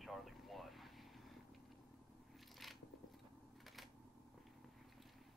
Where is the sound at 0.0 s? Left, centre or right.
Centre.